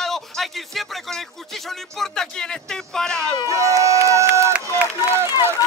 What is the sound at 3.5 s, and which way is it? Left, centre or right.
Speech, right.